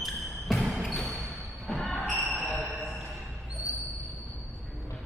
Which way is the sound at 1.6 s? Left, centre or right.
Centre.